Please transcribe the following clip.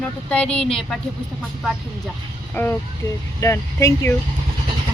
Not ઉતારીને પાઠ્યપુસ્તકમાંથી પાઠ સમજા. Okay, done, thank you.